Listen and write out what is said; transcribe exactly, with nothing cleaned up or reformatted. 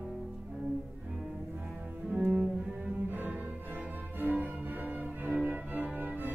(no speech)